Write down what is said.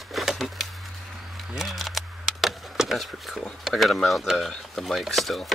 Yeah, that's pretty cool. I got to mount the mic still.